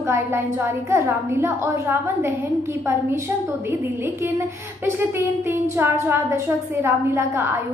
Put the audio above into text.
Guideline जारी कर रामलीला और रावण दहन की परमिशन तो दे दी, लेकिन पिछले 3-3, 4-4 दशक से रामलीला का आयोजन।